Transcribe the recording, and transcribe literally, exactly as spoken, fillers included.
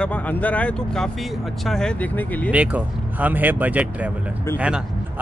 अब अंदर आए तो काफी अच्छा है देखने के लिए। देखो हम है बजट ट्रैवलर, है ना।